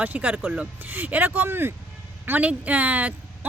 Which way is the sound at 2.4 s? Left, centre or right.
Right.